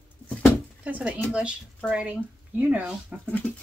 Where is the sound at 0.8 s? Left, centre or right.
Right.